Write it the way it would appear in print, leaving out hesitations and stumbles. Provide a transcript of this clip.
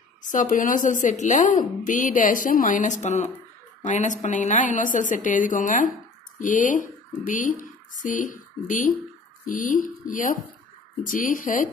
So அப்போ universal settle B டேஷை minus பண்ணணும். Minus பண்ணிங்கன்னா universal set எழுதிக்கோங்க. A B C D E F G H.